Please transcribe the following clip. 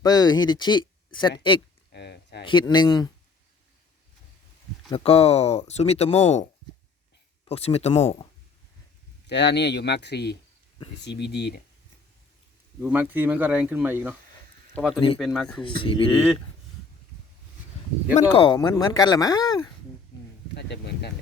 เปอร์ฮิตาชิ ZX เออใช่ -1แล้วก็ซูมิโตโมพวกซูมิโตโม แต่อันนี้อยู่ Mark 3 CBD เนี่ย อยู่ Mark 3มันก็แรงขึ้นมาอีกเนาะเพราะว่าตัวนี้เป็น Mark 2 CBD เดี๋ยว มันก็เหมือนกันแหละมั้ง น่าจะเหมือนกันแหละ